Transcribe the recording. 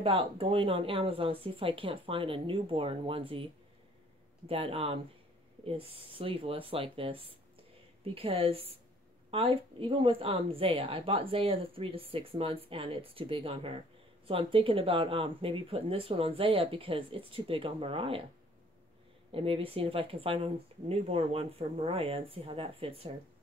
About going on Amazon, see if I can't find a newborn onesie that is sleeveless like this, because even with Zaya, I bought Zaya the 3 to 6 months and it's too big on her. So I'm thinking about maybe putting this one on Zaya because it's too big on Mariah. And maybe seeing if I can find a newborn one for Mariah and see how that fits her.